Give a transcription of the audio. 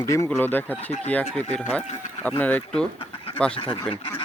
ডিমগুলো দেখাচ্ছি কি আকৃতির হয়, আপনারা একটু পাশে থাকবেন।